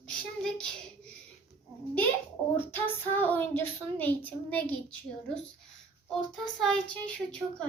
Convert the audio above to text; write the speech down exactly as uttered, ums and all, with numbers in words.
Şimdi bir orta saha oyuncusunun eğitimine geçiyoruz. Orta saha için şu çok.